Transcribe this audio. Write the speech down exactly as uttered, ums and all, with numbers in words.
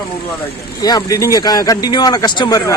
நூறுரூவா தான். ஏன் அப்படி? நீங்க கண்டினியூவான கஸ்டமர்.